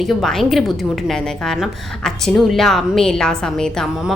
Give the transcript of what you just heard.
എനിക്ക് ഭയങ്കര ബുദ്ധിമുട്ടുണ്ടായിരുന്നത്. കാരണം അച്ഛനും ഇല്ല അമ്മയില്ല ആ സമയത്ത്. അമ്മമ്മ.